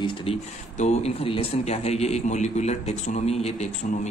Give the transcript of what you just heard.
Study. तो इनका relation क्या है, ये एक मॉलिक्यूलर टेक्सोनोमी, ये टेक्सोनोमी।